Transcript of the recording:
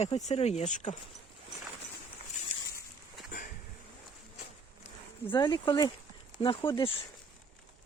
Хоч сироєшка. Взагалі, коли знаходиш.